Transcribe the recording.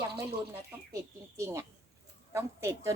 ยังไม่ลุ้นนะต้องติดจริง ๆ อ่ะ ต้องติดจน